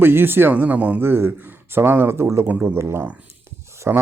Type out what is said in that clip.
ஈஸியாக வந்து நம்ம வந்து சனாதனத்தை உள்ளே கொண்டு வந்துடலாம்.